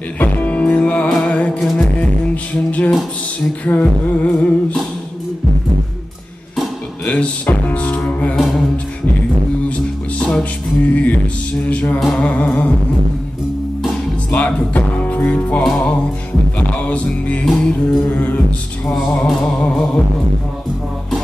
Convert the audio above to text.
It hit me like an ancient gypsy curse. But this instrument used with such precision, it's like a concrete wall 1,000 meters tall.